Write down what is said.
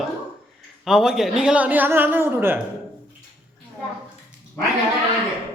ஆ okay, நீங்களாம் நீ அண்ணன் அண்ணன் விட்டு விடு. வாங்க.